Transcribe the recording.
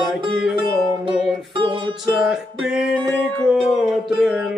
Όμορφο τσαχπίνικο τρελό.